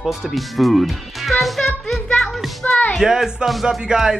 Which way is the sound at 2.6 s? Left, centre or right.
Left.